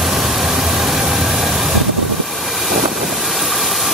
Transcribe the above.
(no speech)